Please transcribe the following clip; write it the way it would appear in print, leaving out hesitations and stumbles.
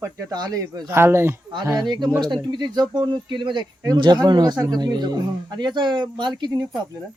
पट्ट्यात आले झाड. आलंय. आले आणि एकदम मस्त. आणि तुम्ही ते जपवणूक केली म्हणजे एकदम लहान जपवणूक मुलासारखं तुम्ही जपवणूक. आणि याचा माल किती निघतो आपल्याला?